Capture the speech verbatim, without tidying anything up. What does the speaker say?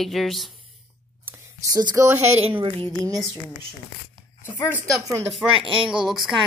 Figures. So let's go ahead and review the Mystery Machine. So first up, from the front angle, looks kind